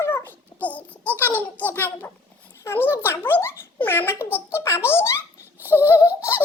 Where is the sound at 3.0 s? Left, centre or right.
Left.